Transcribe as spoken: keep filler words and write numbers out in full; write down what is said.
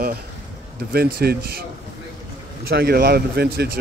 The vintage. I'm trying to get a lot of the vintage.